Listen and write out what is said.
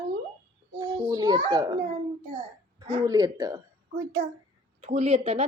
फूल येतं, फूल येतं. कुठं? फूल येतं ना.